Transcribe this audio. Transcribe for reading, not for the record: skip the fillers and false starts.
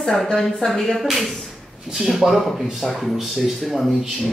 Então a gente só briga por isso. Você já parou pra pensar que você é extremamente